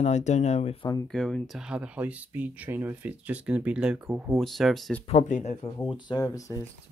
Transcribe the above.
I don't know if I'm going to have a high-speed train or if it's just going to be local hauled services. Probably local hauled services, to